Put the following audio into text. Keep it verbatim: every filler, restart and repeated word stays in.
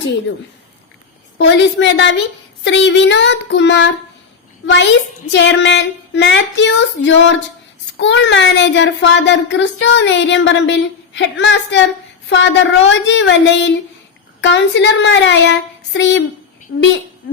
ചെയ്തു. പോലീസ് മേധാവി Shri Vinod Kumar, vice chairman Mathews George, school manager father Cristo Neriyamparambil, headmaster father Roji Vallayil, കൗൺസിലർമാരായ Shri B.